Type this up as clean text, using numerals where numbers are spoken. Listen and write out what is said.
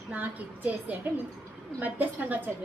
నాకు ఇచ్చేసి, అంటే మధ్యస్థంగా చదివే.